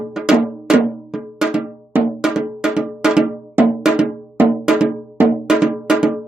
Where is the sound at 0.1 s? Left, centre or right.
Centre.